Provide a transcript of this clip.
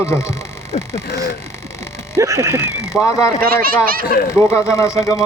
जातो. बाजार करायचा दोघा जणांसंग.